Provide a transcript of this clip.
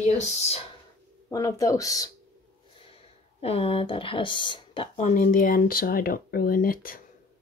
Use one of those that has that one in the end so I don't ruin it.